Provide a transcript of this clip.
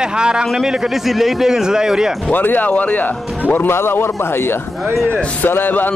Haaraangnamilka dhisi ley dheegansaday waryaa. Waryaa, waryaa, war maadaa war bahaya Saleebaan.